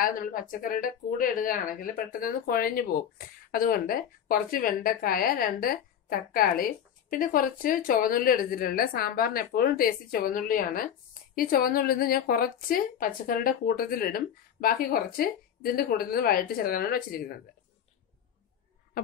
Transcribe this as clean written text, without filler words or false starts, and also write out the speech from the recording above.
നമ്മൾ പച്ചക്കറിയുടെ കൂടെ ഇടുകയാണെങ്കിൽ പെട്ടെന്ന് കുഴഞ്ഞു പോകും. അതുകൊണ്ട് കുറച്ച് വെണ്ടക്കായ, 2 തക്കാളി, പിന്നെ കുറച്ച് ചുവന്നുള്ളി എടുത്തിട്ടുണ്ട്. സാമ്പാറിന് എപ്പോഴും ടേസ്റ്റ് ചുവന്നുള്ളിയാണ്. ഈ ചുവന്നുള്ളിൽ നിന്ന് ഞാൻ കുറച്ച് പച്ചക്കറിയുടെ കൂട്ടത്തിലിടും, ബാക്കി കുറച്ച് ഇതിന്റെ കൂട്ടത്തിൽ നിന്ന് വഴറ്റി ചേർക്കാനാണ് വെച്ചിരിക്കുന്നത്.